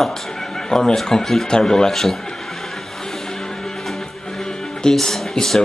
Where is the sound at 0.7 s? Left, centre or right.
Centre.